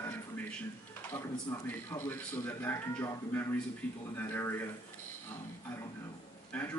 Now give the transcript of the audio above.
Information? How come it's not made public so that that can jog the memories of people in that area? I don't know. Andrew.